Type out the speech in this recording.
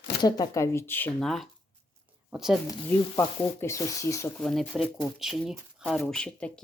Оце така ветчина. Оце дві упаковки сосісок, вони прикопчені, хороші такі.